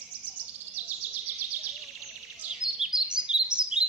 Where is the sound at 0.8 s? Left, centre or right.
Right.